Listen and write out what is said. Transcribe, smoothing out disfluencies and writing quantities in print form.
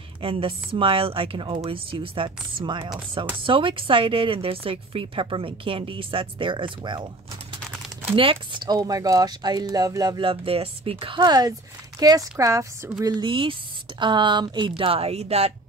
And the smile, I can always use that smile. So, so excited. And there's like free peppermint candies that's there as well. Next, oh my gosh, I love, love, love this because KS Crafts released a die that